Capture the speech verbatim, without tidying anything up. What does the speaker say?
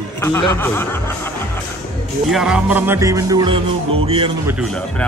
എല്ലാം പോയി. ഈ അറാം പറഞ്ഞ ടീമിന്റെ കൂടെ ഒന്നും ബ്ലോഗ് ചെയ്യാനൊന്നും പറ്റൂല.